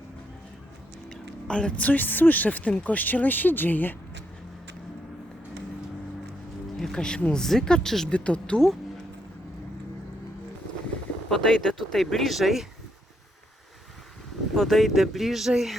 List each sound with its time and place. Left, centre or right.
1.1 s speech: centre
6.7 s a sound: centre
7.3 s speech: centre
11.3 s speech: centre
14.5 s speech: centre